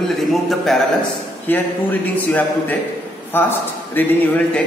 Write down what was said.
Will remove the parallax. Here two readings you have to take. First reading you will take.